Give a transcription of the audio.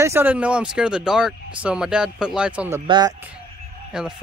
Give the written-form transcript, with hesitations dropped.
In case y'all didn't know, I'm scared of the dark, so my dad put lights on the back and the front.